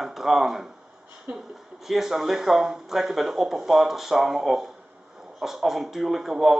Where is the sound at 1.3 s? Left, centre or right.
Right.